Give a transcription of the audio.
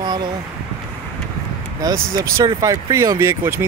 Model. Now this is a certified pre-owned vehicle, which means